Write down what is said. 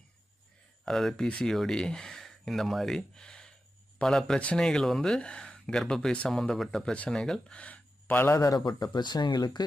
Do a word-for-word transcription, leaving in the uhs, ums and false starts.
அதாவது பிசிஓடி, இந்த மாதிரி பல பிரச்சனைகள் வந்து கர்ப்பப்பை சம்மந்தப்பட்ட பிரச்சனைகள், பலதரப்பட்ட பிரச்சனைகளுக்கு.